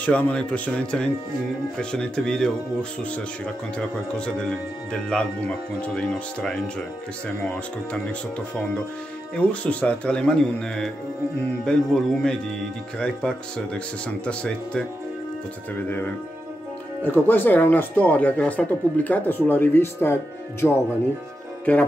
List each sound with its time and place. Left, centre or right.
0.0 s speech: centre
9.3 s speech: centre
13.7 s speech: centre
17.0 s speech: left